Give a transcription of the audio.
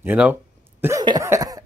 You know?